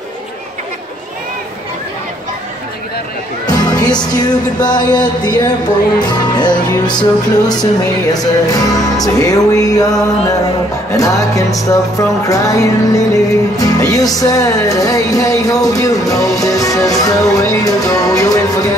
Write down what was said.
Kissed you goodbye at the airport, held you so close to me, I said, so here we are now, and I can't stop from crying, Lily. And you said, hey, hey, ho, you know this is the way to go, you will forget.